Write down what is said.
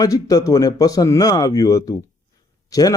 સામાજિક તત્વોને પસંદ ન આવ્યું હતું, જેના